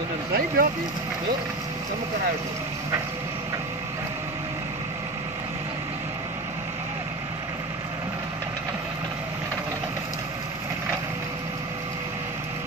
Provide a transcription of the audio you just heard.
سائين ٻيو ڪي؟ ٻيو ڪم ڪرائي وٺو.